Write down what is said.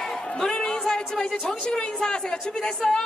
노래로 인사했지만 이제 정식으로 인사하세요. 준비됐어요?